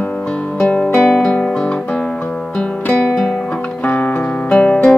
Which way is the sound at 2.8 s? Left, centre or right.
Left.